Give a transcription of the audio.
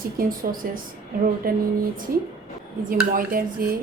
Chicken sausages রোলটা নিয়ে নিয়েছি। এই যে ময়দার যে